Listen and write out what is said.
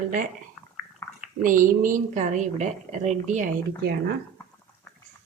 നെയ്മീൻ കറി ഇവിടെ റെഡി ആയിരിക്കുകയാണ്.